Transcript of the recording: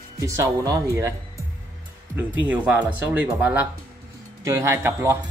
Phía sau của nó thì đây, đường tín hiệu vào là 6 ly và 35, chơi hai cặp loa.